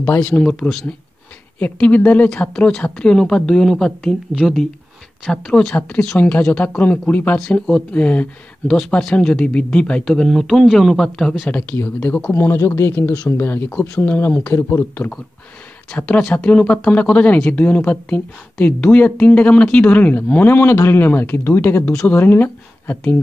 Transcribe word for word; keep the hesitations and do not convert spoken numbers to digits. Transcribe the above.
বাইশ নম্বর প্রশ্নে, একটি বিদ্যালয়ে ছাত্র ও ছাত্রী অনুপাত দুই অনুপাত তিন, যদি ছাত্র ও ছাত্রীর সংখ্যা যথাক্রমে কুড়ি পার্সেন্ট ও দশ পার্সেন্ট যদি বৃদ্ধি পায় তবে নতুন যে অনুপাতটা হবে সেটা কী হবে? দেখো খুব মনোযোগ দিয়ে কিন্তু শুনবেন আর কি, খুব সুন্দর আমরা মুখের উপর উত্তর করব। ছাত্র আর ছাত্রী অনুপাত তো আমরা কত জানিয়েছি? দুই অনুপাত তিন। তো এই দুই আর তিনটাকে আমরা কী ধরে নিলাম? মনে মনে ধরে নিলাম আর কি, দুইটাকে দুশো ধরে নিলাম আর তিন।